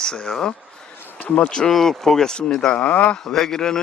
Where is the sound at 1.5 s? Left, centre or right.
Centre.